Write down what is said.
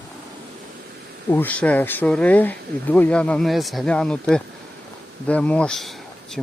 У Шешори. Іду я на низ глянути, де мож чи